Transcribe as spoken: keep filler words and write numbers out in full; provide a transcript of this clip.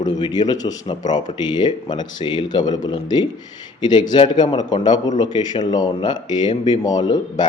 ఇప్పుడు వీడియోలో చూస్తున్న ప్రాపర్టీయే మనకు సేల్కి అవైలబుల్ ఉంది. ఇది ఎగ్జాక్ట్గా మన కొండాపూర్ లొకేషన్లో ఉన్న AMB mall.